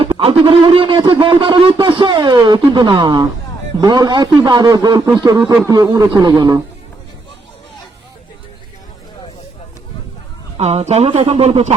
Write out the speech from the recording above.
আলতো করে উড়িয়ে নিয়েছে গোলবারের উদ্দেশ্যে, কিন্তু না, বল একেবারে গোল পোস্টের উপর দিয়ে উড়ে চলে গেল। যাই হোক, এখন বল পেয়েছে।